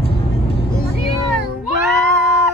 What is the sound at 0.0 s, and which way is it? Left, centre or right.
Vehicle, centre.